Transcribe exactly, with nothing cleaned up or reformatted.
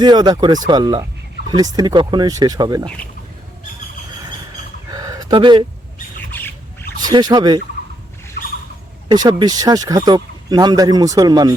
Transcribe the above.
অদা করেছো আল্লাহ, ফিলিস্তিনি কখনোই শেষ হবে না। তবে শেষ হবে এসব বিশ্বাসঘাতক নামধারী মুসলমান।